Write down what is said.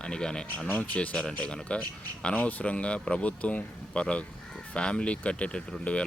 అని కానీ అనౌన్స్ చేశారంటే కనుక అనవసరంగా ప్రభుత్వం పర్ ఫ్యామిలీ కట్టేటట్టు 2000.